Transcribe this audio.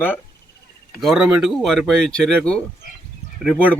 గవర్నమెంట్కు వారిపై చర్యకు రిపోర్ట్.